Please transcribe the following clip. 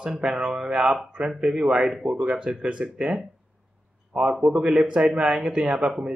Panorama में आप front पे भी wide photo capture कर सकते हैं। और फोटो के लेफ्ट साइड में आएंगे तो यहाँ पे आपको मिल